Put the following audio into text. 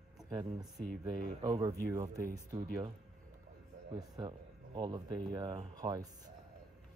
And see the overview of the studio with all of the hoists.